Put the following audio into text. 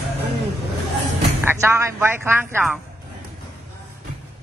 អាចង់ឲ្យវាយខ្លាំងចង់។